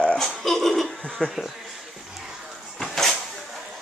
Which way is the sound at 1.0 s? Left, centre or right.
Centre.